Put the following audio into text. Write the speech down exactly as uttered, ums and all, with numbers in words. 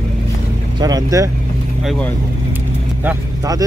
잘 안 돼? 아이고, 아이고. 다, 다 됐.